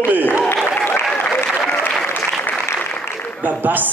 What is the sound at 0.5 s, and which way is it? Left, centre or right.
Speech, left.